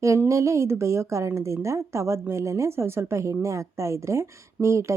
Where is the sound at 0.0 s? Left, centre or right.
Right.